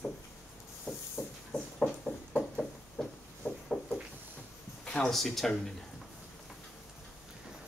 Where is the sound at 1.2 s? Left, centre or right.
Left.